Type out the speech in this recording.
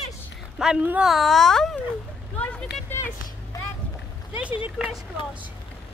My mom. Guys, look at this. This is a crisscross.